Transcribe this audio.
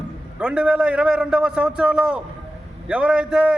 2022వ సంవత్సరంలో ఎవరైతే